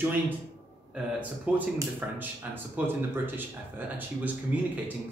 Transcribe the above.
Joined supporting the French and supporting the British effort, and she was communicating.